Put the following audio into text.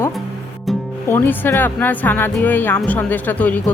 পনির ছাড়া আপনারা ছানা দিয়েও এই আম সন্দেশটা তৈরি।